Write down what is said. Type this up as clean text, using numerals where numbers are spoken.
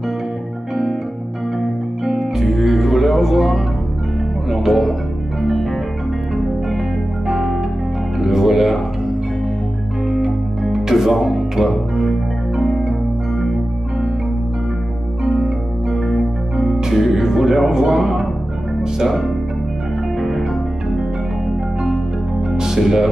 Tu voulais revoir l'endroit, le voilà devant toi. Tu voulais revoir ça, c'est là.